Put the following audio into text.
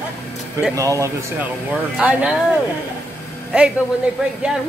Putting all of us out of work. I know. Hey, but when they break down,